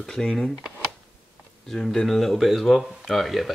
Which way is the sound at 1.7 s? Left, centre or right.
Centre.